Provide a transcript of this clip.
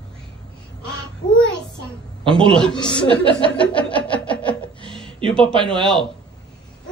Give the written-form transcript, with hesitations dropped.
É ursa. Ambulância. E o Papai Noel?